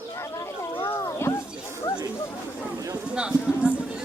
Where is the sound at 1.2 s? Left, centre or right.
Left.